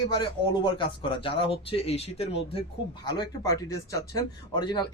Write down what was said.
একেবারে all over কাজ করা। যারা হচ্ছে এই শীতের মধ্যে খুব ভালো একটা পার্টি ড্রেস চাচ্ছেন, অরিজিনাল।